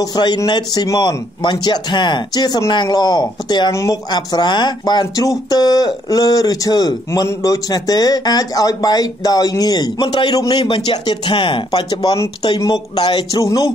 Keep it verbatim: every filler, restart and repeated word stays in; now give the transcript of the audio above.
លោកស្រី ណេត ស៊ីម៉ន បញ្ជាក់ថា ជាសំណាងល្អ ផ្ទាំងមុខអប្សរាបានជ្រុះទៅលើឫសឈើ មិនដូច្នេះទេអាចឲ្យបែកដោយងាយ។ មន្ត្រីរូបនេះបញ្ជាក់ទៀតថា បច្ចុប្បន្នផ្ទៃមុខដែលជ្រុះនោះ